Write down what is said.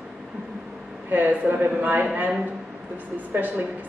pairs that I've ever made, and especially because